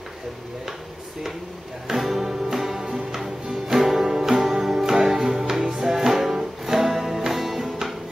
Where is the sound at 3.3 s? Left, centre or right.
Right.